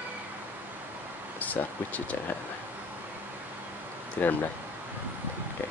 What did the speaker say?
Search widget chẳng hạn thì nằm đây. Okay.